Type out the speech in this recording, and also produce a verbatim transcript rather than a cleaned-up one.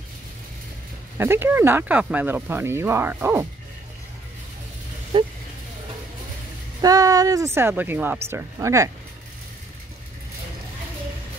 I think you're a knockoff My Little Pony. You are. Oh. That is a sad looking lobster. Okay.